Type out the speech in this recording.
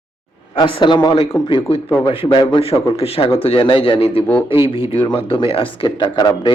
আসসালামু আলাইকুম প্রিয় কুয়েত প্রবাসী ভাই বোন, সকলকে স্বাগত জানাই। জানিয়ে দিব এই ভিডিওর মাধ্যমে আজকের টাকার আপডেট।